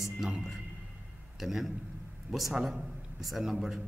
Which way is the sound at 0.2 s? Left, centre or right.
Centre.